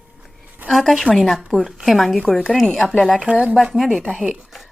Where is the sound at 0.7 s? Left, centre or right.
Centre.